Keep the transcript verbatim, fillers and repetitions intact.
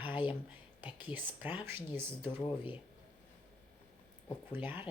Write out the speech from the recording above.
Такі справжні здорові окуляри.